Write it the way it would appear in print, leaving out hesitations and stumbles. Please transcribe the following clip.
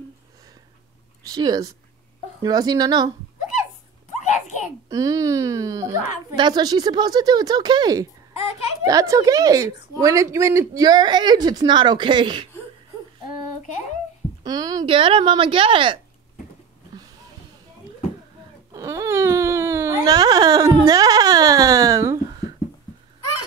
She is. Rosie, no, no. Look at skin. That's what she's supposed to do. It's okay. Okay. That's okay. When it's your age, it's not okay. Okay. Get it, Mama, get it. No, no.